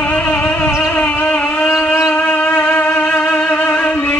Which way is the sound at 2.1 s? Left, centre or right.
Left.